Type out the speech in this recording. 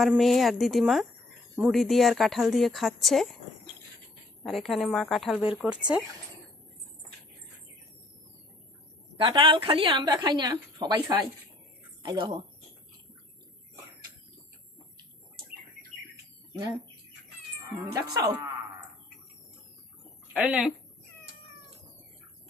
আমার মেয়ে আর দিদিমা মুড়ি দিয়ে আর কাঁঠাল দিয়ে খাচ্ছে, আর এখানে মা কাঁঠাল বের করছে। কাঁঠাল খালি আমরা খাই না, সবাই খায়। এই দেখো, দেখছো? এই নে।